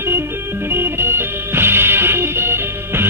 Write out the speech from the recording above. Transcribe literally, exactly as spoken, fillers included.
(no speech)